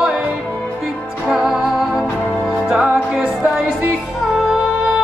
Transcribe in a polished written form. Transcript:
Ei pitkään tää kestäisikään.